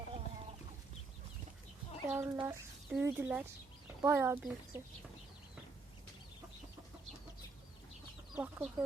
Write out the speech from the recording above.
Yavrular büyüdüler. Bayağı büyüktü. Bak.